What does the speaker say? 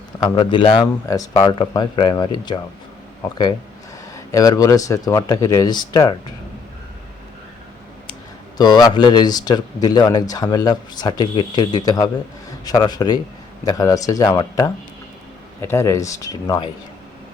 আমরা দিলাম as part of my primary job. Okay, এবার বলেছে তোমারটা কি রেজিস্টার্ড? তো আসলে রেজিস্টার দিলে অনেক ঝামেলা, সার্টিফিকেট দিতে হবে। সরাসরি দেখা যাচ্ছে যে আমারটা এটা রেজিস্টার্ড নয়।